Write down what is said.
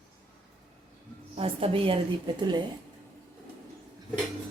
Pasta ಬೇಯರ Deepa ತುಲೆ.